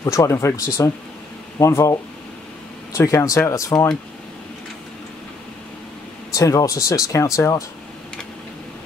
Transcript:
We'll try doing frequency soon. 1 volt, 2 counts out, that's fine. 10 volts is 6 counts out.